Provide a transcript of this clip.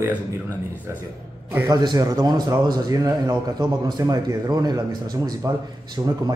Asumir una administración. Alcalde, se retoman los trabajos allí en la Bocatoma con los temas de piedrones, la administración municipal se une con